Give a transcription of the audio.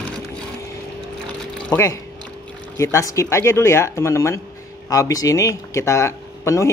Oke, kita skip aja dulu ya teman-teman. Habis ini kita penuhi.